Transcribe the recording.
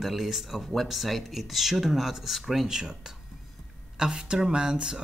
The list of websites it should not screenshot. After months